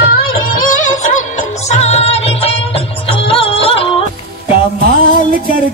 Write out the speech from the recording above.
ये संसार है। कमाल कर।